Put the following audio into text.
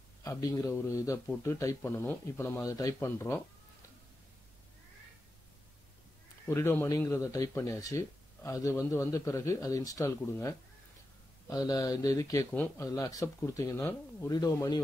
அப்படிங்கிற ஒரு இதை போட்டு டைப் பண்ணணும். இப்போ நம்ம அதை டைப் பண்ணுறோம். ஒரிடோ மணிங்கிறத டைப் பண்ணியாச்சு. அது வந்து வந்த பிறகு அதை இன்ஸ்டால் கொடுங்க. அதில் இந்த இது கேட்கும். அதெல்லாம் அக்செப்ட் கொடுத்தீங்கன்னா ஒரிடோ மணி.